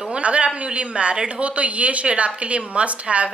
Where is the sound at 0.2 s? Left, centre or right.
Right.